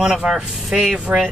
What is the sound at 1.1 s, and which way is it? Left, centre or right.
Speech, right.